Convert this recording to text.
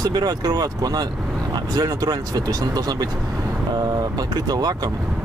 Собирают кроватку, она взяли натуральный цвет, то есть она должна быть покрыта лаком.